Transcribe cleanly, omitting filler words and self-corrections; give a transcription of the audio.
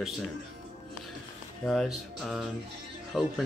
Soon. Guys, I'm hoping.